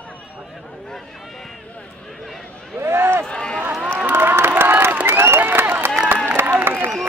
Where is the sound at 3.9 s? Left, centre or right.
Right.